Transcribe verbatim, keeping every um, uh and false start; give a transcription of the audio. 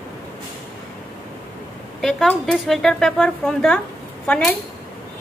Take out this filter paper from the funnel.